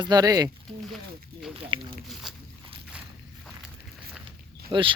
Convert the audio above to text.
ধরে। ওই।